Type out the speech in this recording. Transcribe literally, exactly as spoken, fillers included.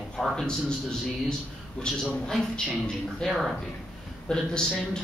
Parkinson's disease, which is a life-changing therapy. But at the same